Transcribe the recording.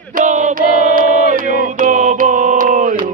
Do boju, do boju!